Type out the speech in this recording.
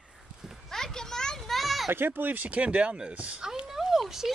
Come on, I can't believe she came down this. I know. She's